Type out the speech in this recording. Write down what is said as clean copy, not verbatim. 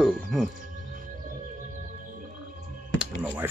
My wife.